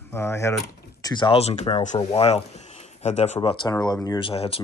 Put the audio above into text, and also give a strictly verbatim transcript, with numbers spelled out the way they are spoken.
Uh, I had a two thousand Camaro for a while. Had that for about ten or eleven years. I had some